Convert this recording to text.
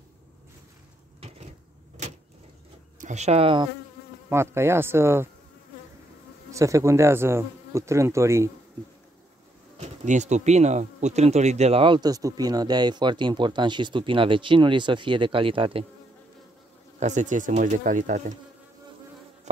Așa, matca iasă, se fecundează cu trântorii din stupină, cu trântorii de la altă stupină, de-aia e foarte important și stupina vecinului să fie de calitate, ca să-ți iese măr de calitate.